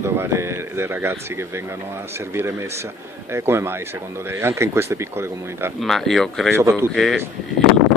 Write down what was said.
Trovare dei ragazzi che vengano a servire messa. Come mai secondo lei, anche in queste piccole comunità? Ma io credo che il